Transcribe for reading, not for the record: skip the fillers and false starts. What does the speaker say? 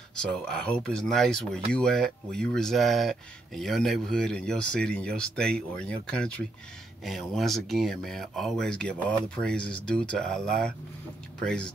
So I hope it's nice where you at, where you reside, in your neighborhood, in your city, in your state, or in your country. And once again, man, always give all the praises due to Allah. Praises.